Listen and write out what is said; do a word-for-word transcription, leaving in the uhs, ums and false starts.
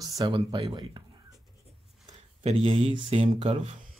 Seven pi by two. फिर यही same curve.